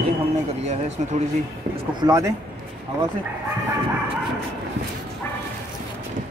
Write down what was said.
ये हमने कर लिया है, इसमें थोड़ी सी इसको फुला दें हवा से।